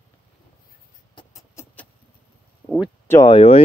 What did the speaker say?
Úi trời ơi.